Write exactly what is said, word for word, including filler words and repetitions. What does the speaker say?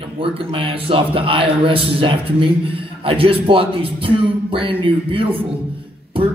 I'm working my ass off. The I R S is after me. I just bought these two brand new, beautiful